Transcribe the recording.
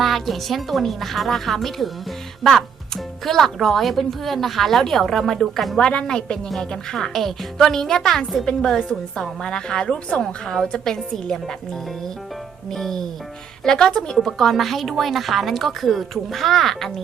ากๆ อย่างเช่นตัวนี้นะคะ ราคาไม่ถึงแบบ คือหลักร้อยอะเพื่อนๆนะคะ แล้วเดี๋ยวเรามาดูกันว่าด้านในเป็นยังไงกันค่ะ ตัวนี้เนี่ยตาลซื้อเป็นเบอร์ 02 มานะคะ รูปทรงของเขาจะเป็นสี่เหลี่ยมแบบนี้ นี่ แล้วก็จะมีอุปกรณ์มาให้ด้วยนะคะ นั่นก็คือถุงผ้าอันนี้